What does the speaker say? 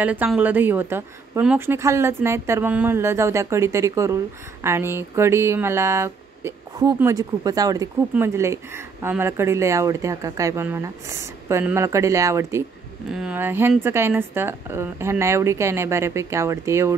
चांगलं दही होतं, पण मोक्षने खाल्लंच नाही. तर मग म्हणलं जाऊ द्या, कढी तरी करू. आणि कढी मला खूप म्हणजे खूपच आवडते, खूप म्हणजे लय. मला कढी लय आवडते, हा का काय पण म्हणा, पण मला कढी लय आवडते. ह्यांचं काय नसतं, ह्यांना एवढी काय नाही, बऱ्यापैकी आवडते. एवढी.